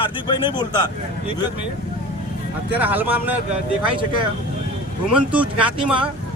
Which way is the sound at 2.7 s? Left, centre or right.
Centre.